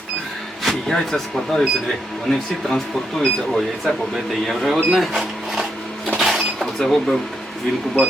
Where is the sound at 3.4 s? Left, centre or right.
Centre.